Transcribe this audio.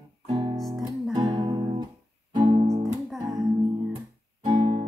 Stand now, stand by me.